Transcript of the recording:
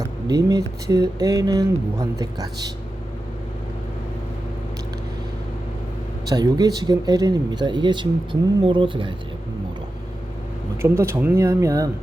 Limit n은 무한대까지. 자, 요게 지금 ln입니다. 이게 지금 분모로 들어가야 돼요. 분모로. 좀 더 정리하면.